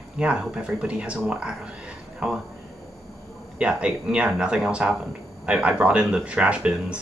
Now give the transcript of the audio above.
Yeah, I hope everybody has a... Nothing else happened. I brought in the trash bins.